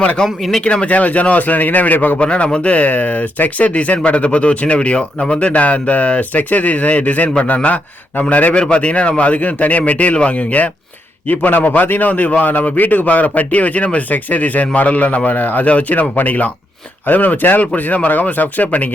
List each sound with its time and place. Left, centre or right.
0.6 s speech: left
2.1 s speech: left
3.7 s a man's voice: left
15.6 s a man's voice: left